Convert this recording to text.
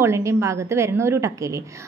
ഹോളിന്റെയും ഭാഗത്ത് വരുന്ന ഒരു ടക്കില്ലേ.